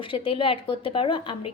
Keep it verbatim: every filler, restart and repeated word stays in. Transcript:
সর্ষে তেলও অ্যাড করতে পারো। আমরা।